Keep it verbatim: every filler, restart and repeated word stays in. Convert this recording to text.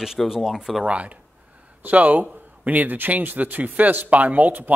Just goes along for the ride. So we need to change the two fifths by multiplying.